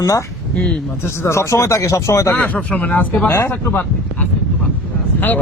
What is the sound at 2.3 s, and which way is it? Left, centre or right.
Speech, left.